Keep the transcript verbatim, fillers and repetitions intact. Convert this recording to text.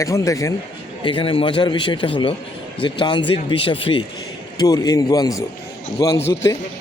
এখন দেখেন, এখানে মজার বিষয়টা হলো যে transit visa free tour in Guangzhou. গুয়াংজুতে।